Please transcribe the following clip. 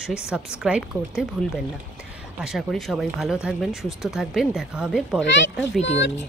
Subscribe করতে ভুলবেন না। আশা করি সবাই ভালো থাকবেন, সুস্থ থাকবেন। দেখা হবে পরের একটা ভিডিও নিয়ে।